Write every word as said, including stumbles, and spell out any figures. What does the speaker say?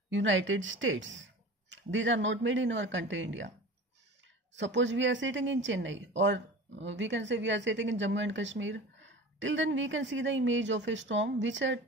United States. These are not made in our country, India. Suppose we are sitting in Chennai, or we can say we are sitting in Jammu and Kashmir. Till then we can see the image of a storm which are